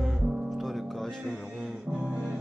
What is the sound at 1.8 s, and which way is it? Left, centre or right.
Music, right.